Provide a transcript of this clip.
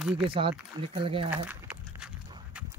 जी के साथ निकल गया है।